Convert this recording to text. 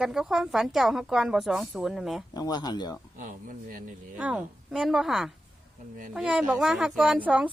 กันก็ความฝันเจ้าหกรบ่20นะแหม่ ยังว่าหันแหล้ว อ้าวมันแม่นอีหลี เอ้าแม่นบ่ค่ะ มันแม่น พ่อใหญ่บอกว่าหกร